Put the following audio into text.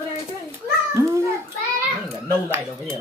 I ain't got no light over here.